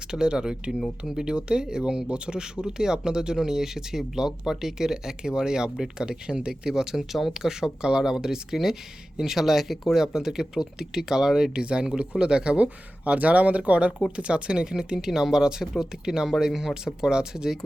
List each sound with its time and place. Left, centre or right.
0.1 s speech: centre